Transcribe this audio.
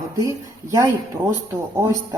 Води, я їх просто ось так.